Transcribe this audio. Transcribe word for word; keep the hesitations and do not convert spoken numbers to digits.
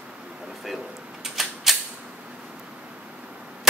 You're gonna feel it.